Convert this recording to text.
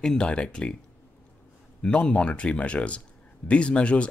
indirectly. Non-monetary measures. These measures